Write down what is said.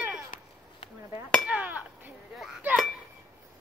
You want a bat? You gonna do it?